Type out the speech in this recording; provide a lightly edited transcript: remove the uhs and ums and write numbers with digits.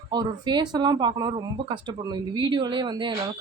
அவரோட ஃபேஸெல்லாம் பார்க்கணும் ரொம்ப கஷ்டப்படணும். இந்த வீடியோலேயே வந்து என்னால்.